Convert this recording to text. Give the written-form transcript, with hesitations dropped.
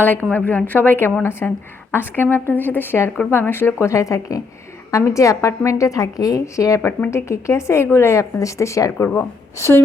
আলাইকুম এভরিওয়ান, সবাই কেমন আছেন? আজকে আমি আপনাদের সাথে শেয়ার করব আমি আসলে কোথায় থাকি। আমি যে অ্যাপার্টমেন্টে থাকি সেই অ্যাপার্টমেন্টে কী কী আছে এগুলোই আপনাদের সাথে শেয়ার করব।